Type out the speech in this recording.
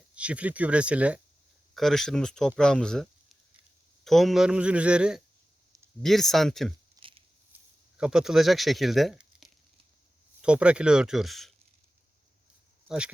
Çiftlik gübresiyle karıştırdığımız toprağımızı tohumlarımızın üzeri 1 santim kapatılacak şekilde toprak ile örtüyoruz. Başka.